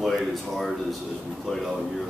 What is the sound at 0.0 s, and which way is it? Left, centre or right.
Speech, centre.